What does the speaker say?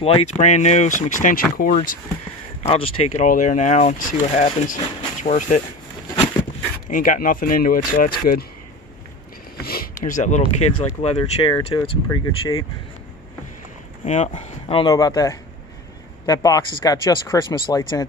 Lights, brand new, some extension cords. I'll just take it all there now and see what happens. It's worth it. Ain't got nothing into it, so that's good. There's that little kid's like leather chair too. It's in pretty good shape. Yeah, I don't know about that. That box has got just Christmas lights in it.